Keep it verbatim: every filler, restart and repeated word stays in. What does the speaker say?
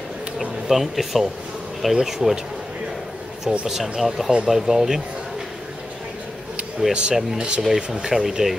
Bountiful by Wychwood, four percent alcohol by volume. We're seven minutes away from Curry Day.